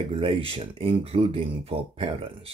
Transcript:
Regulation, including for parents.